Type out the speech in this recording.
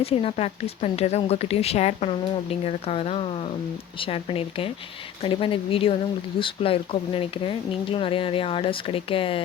சரி, நான் ப்ராக்டிஸ் பண்ணுறதை உங்கள்கிட்டயும் ஷேர் பண்ணணும் அப்படிங்கிறதுக்காக தான் ஷேர் பண்ணியிருக்கேன். கண்டிப்பாக இந்த வீடியோ வந்து உங்களுக்கு யூஸ்ஃபுல்லாக இருக்கும் அப்படின்னு நினைக்கிறேன். நீங்களும் நிறையா நிறையா ஆர்டர்ஸ் கிடைக்க.